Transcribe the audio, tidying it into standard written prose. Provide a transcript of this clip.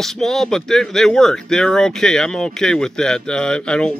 Small, but they work. They're okay. I'm okay with that. I don't